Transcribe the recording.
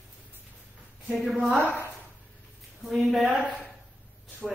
Take your block, lean back, twist.